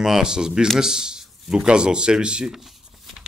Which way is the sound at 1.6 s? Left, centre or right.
Centre.